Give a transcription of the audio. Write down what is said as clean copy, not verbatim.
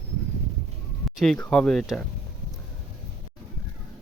ঠিক হবে এটা।